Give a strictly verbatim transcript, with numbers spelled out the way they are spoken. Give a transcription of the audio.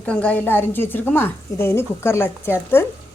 வெங்காயம் எல்லாம் அரிஞ்சு வச்சுருக்கோமா, இதை இனி குக்கரில் சேர்த்து.